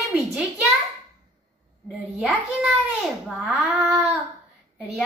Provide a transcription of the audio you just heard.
બીજે ક્યાં? દરિયા કિનારે. વાવ, દરિયા.